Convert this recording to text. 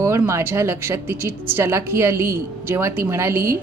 पण माझ्या लक्षात तिची चलाखी आली जेव्हा ती म्हणाली.